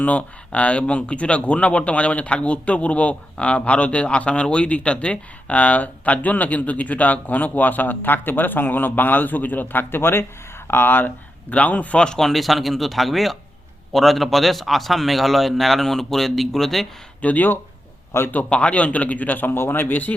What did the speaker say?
এবং কিছুটা ঘূর্ণাবর্ত মাঝে মাঝে থাকবে উত্তর পূর্ব ভারতের আসামের ওই দিকটাতে, তার জন্য কিন্তু কিছুটা ঘন কুয়াশা থাকতে পারে, সংলগ্ন বাংলাদেশেও কিছুটা থাকতে পারে। আর ground frost condition কিন্তু থাকবে অরুণাচল প্রদেশ, আসাম, মেঘালয়, নাগাল্যান্ড, মণিপুরের দিকগুলোতে, যদিও হয়তো পাহাড়ি অঞ্চলে কিছুটা সম্ভাবনা বেশি।